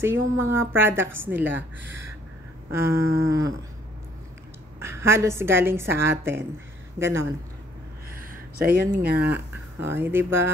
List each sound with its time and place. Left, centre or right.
0.0 s a woman's voice: centre
2.7 s a woman's voice: centre
4.7 s a woman's voice: centre
8.2 s a sound: right
9.2 s a woman's voice: centre